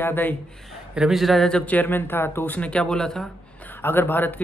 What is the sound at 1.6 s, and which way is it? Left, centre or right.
Speech, left.